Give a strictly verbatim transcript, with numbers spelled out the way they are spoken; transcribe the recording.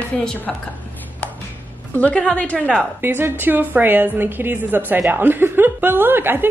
Finish your pup cup. Look at how they turned out. These are two of Freya's and the kitty's is upside down. But look, I think